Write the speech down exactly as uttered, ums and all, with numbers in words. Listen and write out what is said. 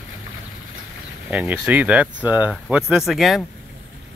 And you see, that's, uh, what's this again?